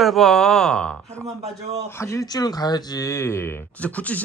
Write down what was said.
봐. 하루만 봐줘. 한 일주일은 가야지. 진짜 구찌.